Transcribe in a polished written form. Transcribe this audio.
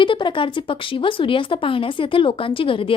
विविध प्रकारचे पक्षी व सूर्यास्त पाहण्यास येथे लोकांची गर्दी.